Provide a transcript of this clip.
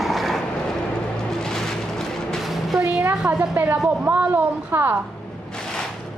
ตัวนี้นะคะจะเป็นระบบหม้อลมค่ะ